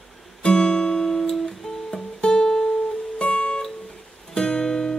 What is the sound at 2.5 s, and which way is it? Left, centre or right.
Music, centre.